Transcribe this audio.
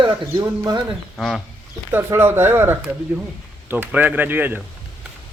રાખે જીવનમાં હે ને. ઉતાર ચડાવતા આવ્યા રાખે, બીજું શું? તો પ્રયાગરાજ વયા જાઓ.